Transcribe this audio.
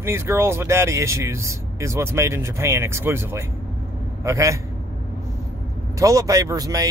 Japanese girls with daddy issues is what's made in Japan exclusively. Okay? Toilet paper's made.